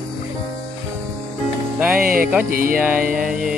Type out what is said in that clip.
Đây có chị.